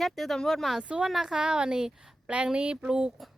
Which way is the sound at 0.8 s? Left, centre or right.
Right.